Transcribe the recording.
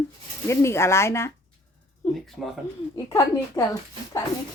Wird nicht alleine. Nichts machen. Ich kann nicht, kann nicht.